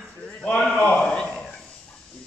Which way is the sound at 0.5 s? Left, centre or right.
Centre.